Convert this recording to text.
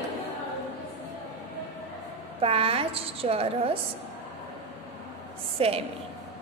5 ચોરસ સેમી.